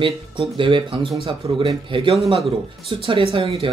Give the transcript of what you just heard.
및 국내외 방송사 프로그램 배경음악으로 수차례 사용이